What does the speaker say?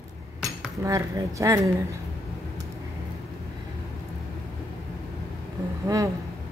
مرة جنن.